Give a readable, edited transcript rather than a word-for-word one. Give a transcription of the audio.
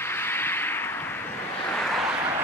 (no speech)